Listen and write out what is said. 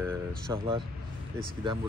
Şahlar eskiden